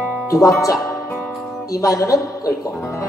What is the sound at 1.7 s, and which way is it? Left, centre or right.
A man's voice, left.